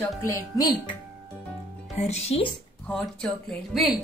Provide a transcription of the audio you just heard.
Chocolate milk. Hershey's hot chocolate milk.